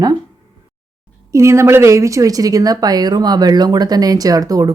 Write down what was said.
ഇനി നമ്മൾ വേവിച്ച് വെച്ചിരിക്കുന്ന പയറും ആ വെള്ളവും കൂടെ തന്നെ ഞാൻ ചേർത്ത് കൊടുക്കും.